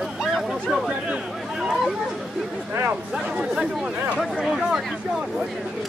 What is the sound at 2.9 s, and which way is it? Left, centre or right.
Speech, right.